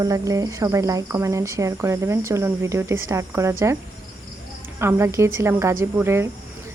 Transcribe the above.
লাগলে সবাই like, comment and share করে দেবেন। চলুন ভিডিওটি স্টার্ট করা যাক। আমরা গিয়েছিলাম গাজীপুরের।